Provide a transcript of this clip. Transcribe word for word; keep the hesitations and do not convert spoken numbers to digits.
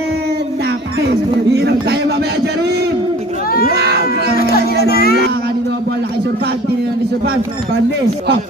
Napakis. Iinom tayo mamaya, Jerry. Wow! Grabe! Wala kanino ang bola kay Surban. Tinira ni Surban. Panis. Oh.